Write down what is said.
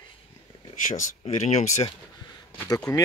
Сейчас вернемся к документам.